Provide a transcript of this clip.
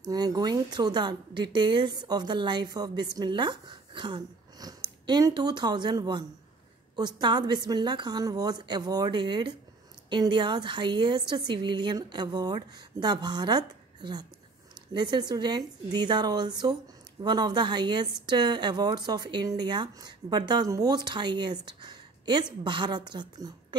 Going through the details of the life of Bismillah Khan. In 2001, Ustad Bismillah Khan was awarded India's highest civilian award, the Bharat Ratna. Listen students, these are also one of the highest awards of India, but the most highest is Bharat Ratna.